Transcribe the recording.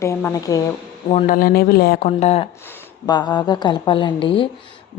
అంటే మనకి ఉండలనేవి లేకుండా బాగా కలపాలండి.